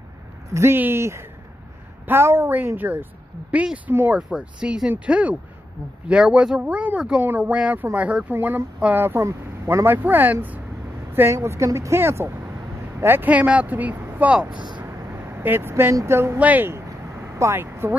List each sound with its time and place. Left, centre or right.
0.5 s speech: right
11.1 s speech: right; by 14.5 s centre
14.5 s speech: right
14.8 s vehicle: right
16.3 s speech: right
17.4 s speech: right